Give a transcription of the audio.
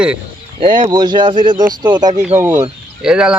এ বসে আছি রে দোস্ত, তা কি খবর? এই।